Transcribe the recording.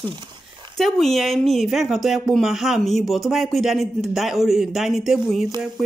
Table yẹn, mi ìfẹ́ nǹkan tó yẹ pé ó máa harm yín, but tó bá yẹ pé dining table yín tó yẹ pé.